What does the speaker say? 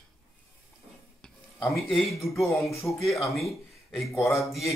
আমি এই দুটো অংশকে আমি এই করাত দিয়ে।